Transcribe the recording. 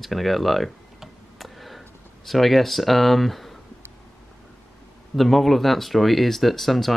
It's going to go low. So I guess the moral of that story is that sometimes